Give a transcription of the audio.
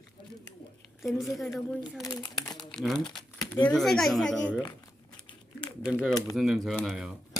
냄새가 너무 이상해. 응? 냄새가 이상해. 이상하다고요? 냄새가 무슨 냄새가 나요?